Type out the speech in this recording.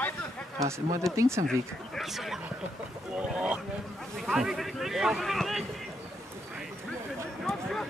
Da ist immer der Dings im Weg.